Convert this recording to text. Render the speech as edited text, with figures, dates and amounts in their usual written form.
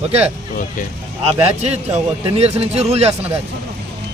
Okay. Okay. ఆ batch 10 years నుంచి rule చేస్తున్న బ్యాచ్.